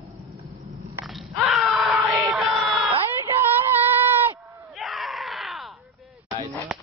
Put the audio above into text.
Oh, he got it! Yeah!